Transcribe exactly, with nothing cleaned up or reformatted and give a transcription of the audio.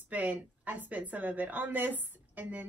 Spent, I spent some of it on this, and then